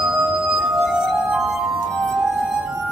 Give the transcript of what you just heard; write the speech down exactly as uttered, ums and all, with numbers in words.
(no speech)